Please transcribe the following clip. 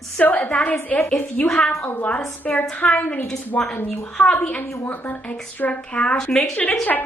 So that is it. If you have a lot of spare time and you just want a new hobby and you want that extra cash, make sure to check